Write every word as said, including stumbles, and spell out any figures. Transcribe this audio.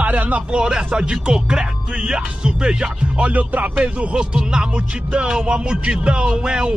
Na floresta de concreto e aço, veja, olha outra vez o rosto na multidão. A multidão é um